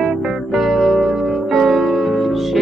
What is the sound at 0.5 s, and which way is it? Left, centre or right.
Music, centre.